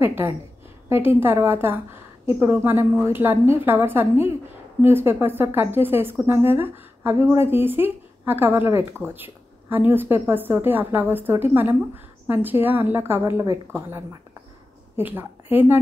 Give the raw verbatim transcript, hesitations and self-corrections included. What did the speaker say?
పెట్టండి. పెట్టిన తర్వాత ఇప్పుడు మనము ఇట్లా అన్ని ఫ్లవర్స్ అన్నీ న్యూస్ పేపర్స్ తోటి కట్ చేసి వేసుకున్నాం కదా, అవి కూడా తీసి ఆ కవర్లో పెట్టుకోవచ్చు. ఆ న్యూస్ పేపర్స్ తోటి ఆ ఫ్లవర్స్ తోటి మనము మంచిగా అందులో కవర్లో పెట్టుకోవాలన్నమాట. ఇట్లా ఏంటంటే.